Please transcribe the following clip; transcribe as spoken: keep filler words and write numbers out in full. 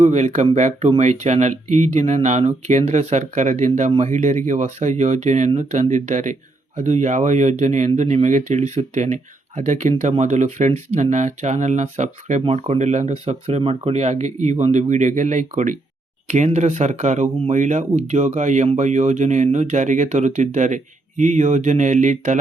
Welcome back to my channel. ಈ ದಿನ ನಾನು ಕೇಂದ್ರ ಸರ್ಕಾರದಿಂದ ಮಹಿಳೆಯರಿಗೆ ಹೊಸ ಯೋಜನೆಯನ್ನು ತಂದಿದ್ದಾರೆ. ಅದು ಯಾವ ಯೋಜನೆ ಎಂದು ನಿಮಗೆ ತಿಳಿಸುತ್ತೇನೆ. ಅದಕ್ಕಿಂತ ಮೊದಲು ಫ್ರೆಂಡ್ಸ್, ನನ್ನ ಚಾನಲ್ನ ಸಬ್ಸ್ಕ್ರೈಬ್ ಮಾಡ್ಕೊಂಡಿಲ್ಲ ಅಂದರೆ ಸಬ್ಸ್ಕ್ರೈಬ್ ಮಾಡ್ಕೊಳ್ಳಿ, ಹಾಗೆ ಈ ಒಂದು ವಿಡಿಯೋಗೆ ಲೈಕ್ ಕೊಡಿ. ಕೇಂದ್ರ ಸರ್ಕಾರವು ಮಹಿಳಾ ಉದ್ಯೋಗ ಎಂಬ ಯೋಜನೆಯನ್ನು ಜಾರಿಗೆ ತರುತ್ತಿದ್ದಾರೆ. ಈ ಯೋಜನೆಯಲ್ಲಿ ತಲಾ.